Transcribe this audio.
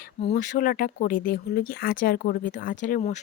মশলাটা করে দে, হলো কি আচার করবে, তো আচারের মশলা।